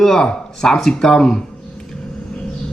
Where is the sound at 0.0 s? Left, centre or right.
Centre.